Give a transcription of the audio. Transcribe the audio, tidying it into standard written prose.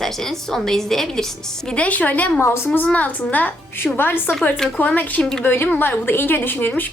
İsterseniz onu da izleyebilirsiniz. Bir de şöyle mouse'umuzun altında şu wireless aparatını koymak için bir bölüm var. Bu da iyice düşünülmüş.